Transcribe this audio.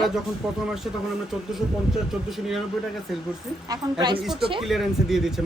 যখন প্রথম আসছে তখন আমরা 1450, 1499 টাকা সেল করছি। এখন প্রাইস স্টক ক্লিয়ারেন্সে দিয়ে দিচ্ছে।